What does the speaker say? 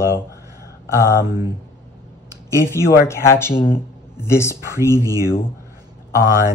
If you are catching this preview on